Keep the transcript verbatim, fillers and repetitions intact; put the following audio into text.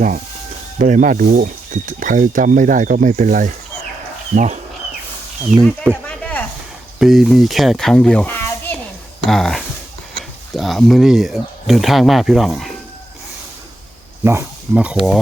น้อง บ่ได้มาดู ใครจำไม่ได้ก็ไม่เป็นไร เนาะ หนึ่งปี มาเด้อ ปีมีแค่ครั้งเดียว ข่าวดินี่ อ่า อ่ามื้อนี้เดินทางมาพี่น้อง เนาะมาขอ